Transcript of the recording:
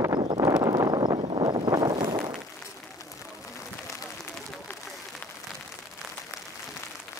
(no speech)